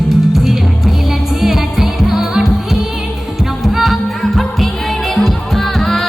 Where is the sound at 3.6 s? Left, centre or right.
Centre.